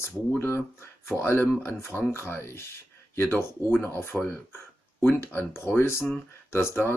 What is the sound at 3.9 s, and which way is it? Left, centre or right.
Speech, left.